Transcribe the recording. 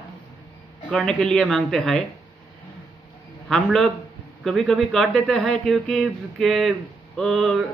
करने के लिए मांगते हैं। हम लोग कभी कभी कर देते हैं क्योंकि के वो।